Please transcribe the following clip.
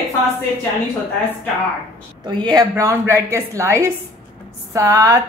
Breakfast से challenge होता है स्टार्ट। तो ये है ब्राउन ब्रेड के स्लाइस, साथ।